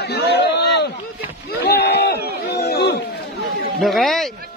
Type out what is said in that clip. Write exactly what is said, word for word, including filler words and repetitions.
Được đấy.